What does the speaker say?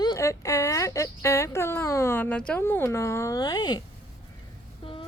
เอิกแอ๊กเอิกแอ๊กตลอดนะเจ้าหมูน้อย